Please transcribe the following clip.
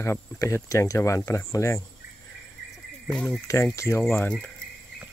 ครับ ไปเฮ็ดแกงเขียวหวานปะนะ มื้อแลง เมนูแกงเขียวหวาน